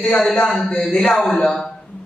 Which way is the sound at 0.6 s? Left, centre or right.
Centre.